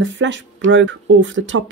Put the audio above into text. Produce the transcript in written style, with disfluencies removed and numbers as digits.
The flash broke off the top.